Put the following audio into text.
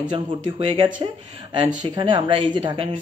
একজন ভর্তি হয়ে গেছে। অ্যান্ড সেখানে আমরা এই যে ঢাকা।